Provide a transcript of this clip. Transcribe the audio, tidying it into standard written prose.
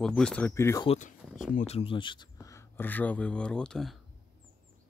Вот быстрый переход. Смотрим, значит, ржавые ворота.